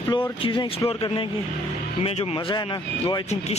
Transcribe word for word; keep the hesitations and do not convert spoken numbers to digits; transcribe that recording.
Explore चीज़ें explore करने की में जो मज़ा है ना, वो I think.